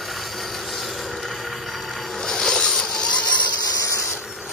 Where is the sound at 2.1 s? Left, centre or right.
Centre.